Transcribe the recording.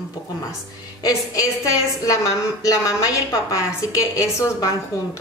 Un poco más. Este es la mamá y el papá, así que esos van juntos.